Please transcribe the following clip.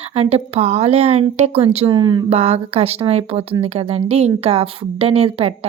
అంటే పాలే అంటే కొంచెం బాగా కష్టమైపోతుంది కదండి. ఇంకా ఫుడ్ అనేది.